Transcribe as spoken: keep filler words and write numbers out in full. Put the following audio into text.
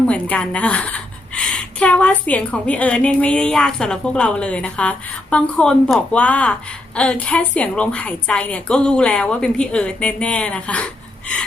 เหมือนกันนะคะ แค่ว่าเสียงของพี่เอิร์ธเนี่ยไม่ได้ยากสำหรับพวกเราเลยนะคะ บางคนบอกว่าเออแค่เสียงลมหายใจเนี่ยก็รู้แล้วว่าเป็นพี่เอิร์ธแน่ๆนะคะ